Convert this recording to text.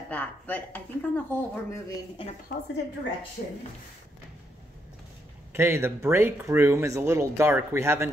Back, but I think on the whole we're moving in a positive direction. Okay, the break room is a little dark. We haven't